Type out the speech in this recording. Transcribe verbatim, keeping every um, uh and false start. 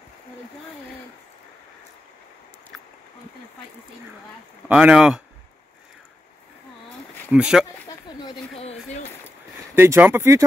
Another giant. Oh, it's gonna fight the same as the last one. I know. Aw. I'm sure. That kind of sucks about northern cohos. They don't. They jump a few times.